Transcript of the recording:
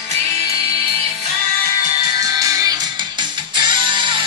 Be fine.